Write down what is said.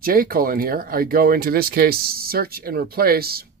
J colon here, I go into this case, search and replace.